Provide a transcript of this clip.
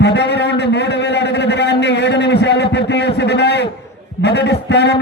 10వ రౌండ్ 3000 అడుగుల దూరాన్ని 7 నిమిషాల్లో పూర్తి చేసుకున్నాయి. మొదటి స్థానం.